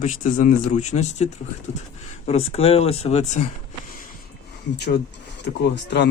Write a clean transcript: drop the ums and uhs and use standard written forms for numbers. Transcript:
Вибачте за незручності, трохи тут розклеїлося, але це нічого такого странного.